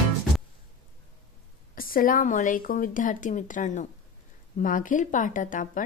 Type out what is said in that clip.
अस्सलाम वालेकुम विद्यार्थी मित्रांनो, मागील पाठात आपण.